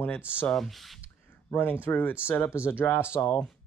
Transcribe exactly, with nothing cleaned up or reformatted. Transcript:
When it's um, running through, it's set up as a dry saw.